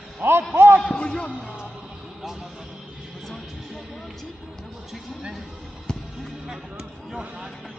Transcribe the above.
Bak bak hocam ya. Yok.